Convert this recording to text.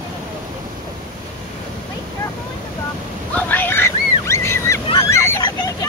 Be careful with the rock. Oh my God!